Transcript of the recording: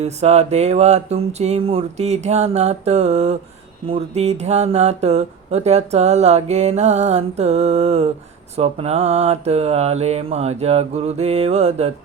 दिवसा देवा तुमची मूर्ती ध्यानात, मूर्ती ध्यानात, त्याचा लागेना अंत. स्वप्नात आले माझ्या गुरुदेव दत्त.